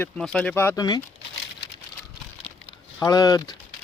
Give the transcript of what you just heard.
मसाले पहा तुम्ही, हळद.